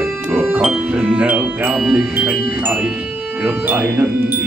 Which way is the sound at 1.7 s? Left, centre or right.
Centre.